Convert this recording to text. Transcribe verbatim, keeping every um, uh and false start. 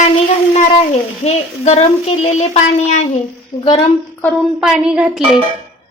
पाणी घालणार आहे. हे गरम केलेले पाणी आहे. गरम करून पाणी घातले.